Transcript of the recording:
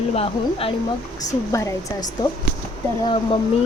वाहून आणि मग सूप भरायचा असतो. तर मम्मी.